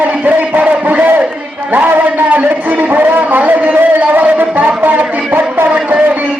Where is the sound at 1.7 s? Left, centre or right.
Right.